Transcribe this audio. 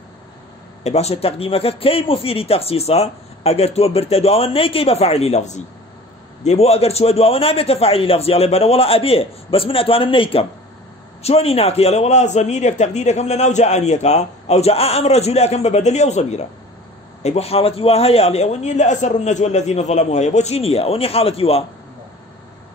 باشە تەقدیمەکە کەی مفیدی تەخسیصە؟ ئەگەر تۆ برتە دواوە نەیکەی بە فاعلی لەفزی. دێ بۆ ئەگەر چووە دواوە نابێتە فاعلی لەفزی؟ ئەڵێ بەرە وەڵا ئەبێ، بەس من ئەتوانم نەیکەم. چۆنی ناکەی؟ ئەڵێ وەڵا زەمیرێک تەقدیرەکەم لە ناو جاءنیەکە، ئەو جاء ئەم ڕەجولەکەم بە بەدەلی ئەو زەمیرە. ئەی بۆ حاڵەتی وا هەیە؟ ئەڵێ ئەوە نییە لە أسروا النجوى الذين ظلموا هەیە، بۆچی نییە؟ ئەوە نییە حاڵەتی وا.